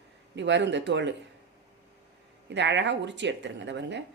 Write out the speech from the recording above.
இப்படி வரும் இந்த தோல். இதை அழகாக உரித்து எடுத்துருங்க. இதை பாருங்க.